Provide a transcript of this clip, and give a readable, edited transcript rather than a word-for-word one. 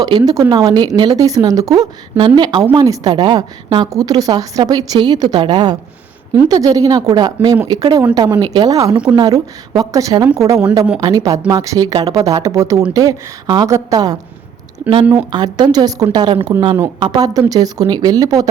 ఎందుకున్నావని నిలదీసినందుకు నన్నే అవమానిస్తాడా? నా కూతురు సహస్రపై చెయ్యెత్తుతాడా? ఇంత జరిగినా కూడా మేము ఇక్కడే ఉంటామని ఎలా అనుకున్నారు? ఒక్క క్షణం కూడా ఉండము అని పద్మాక్షి గడప దాటబోతూ ఉంటే, ఆగత్తా, నన్ను అర్థం చేసుకుంటారనుకున్నాను, అపార్థం చేసుకుని వెళ్ళిపోతా.